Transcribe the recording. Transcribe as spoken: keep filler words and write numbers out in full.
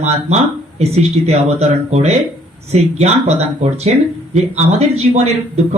পরমাত্মা এই সৃষ্টিতে অবতরণ করে সেই জ্ঞান প্রদান করছেন যে আমাদের জীবনের দুঃখ।